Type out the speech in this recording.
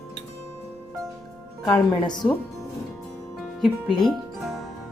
ಕಾಳುಮೆಣಸು, ಹಿಪ್ಪಲಿ.